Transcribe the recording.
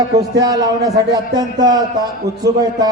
कुस्त्या लावण्यासाठी अत्यंत उत्सुक आहेत.